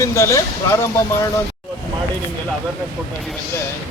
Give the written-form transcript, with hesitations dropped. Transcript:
ಪ್ರಾರಂಭ ಮಾಡೋಣ. ಮಾಡಿ ನಿಮಗೆಲ್ಲ ಅವೇರ್ನೆಸ್ ಕೊಡ್ತಾ ಇದೀವಿ ಅಂದರೆ.